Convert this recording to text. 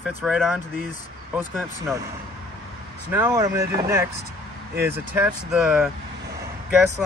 Fits right onto these hose clamps snug. So now what I'm going to do next is attach the gas